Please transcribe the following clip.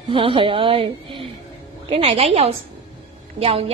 Trời ơi, cái này lấy dầu.